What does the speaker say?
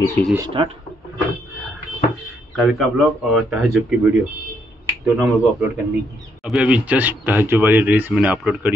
Start. कल का blog और तहज्जुद की वीडियो दोनों मेरे को अपलोड करनी है। अभी अभी जस्ट तहज्जुद वाली रील्स मैंने अपलोड करी।